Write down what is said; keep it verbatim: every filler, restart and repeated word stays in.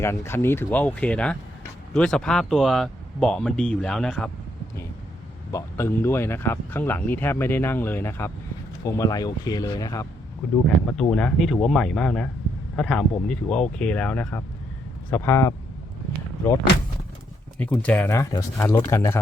กันคันนี้ถือว่าโอเคนะ ด้วยสภาพตัวเบาะมันดีอยู่แล้วนะครับนี่ เบาะตึงด้วยนะครับ ข้างหลังนี่แทบไม่ได้นั่งเลยนะครับพวงมาลัยโอเคเลยนะครับ คุณดูแผงประตูนะ นี่ถือว่าใหม่มากนะ ถ้าถามผมนี่ถือว่าโอเคแล้วนะครับ สภาพ รถ นี่กุญแจนะ เดี๋ยวสตาร์ทรถกันนะครับ